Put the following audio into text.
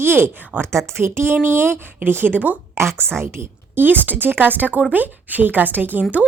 অর্থাৎ ফেটিয়ে নিয়ে রেখে দেবো এক সাইডে। ইস্ট যে কাজটা করবে সেই কাজটাই কিন্তু।